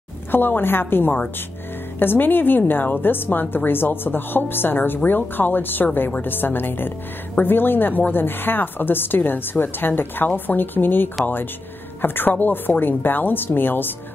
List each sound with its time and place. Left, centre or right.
0.3 s a woman's voice: left